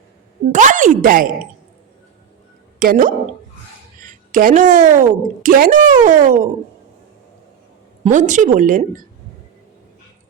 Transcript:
গালি দেয়। কেন কেন কেন? মন্ত্রী বললেন,